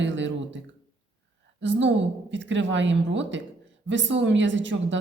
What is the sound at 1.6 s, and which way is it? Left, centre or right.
A man's voice, right.